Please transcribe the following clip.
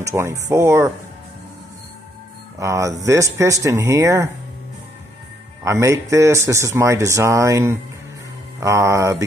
24. This piston here, I make this. This is my design.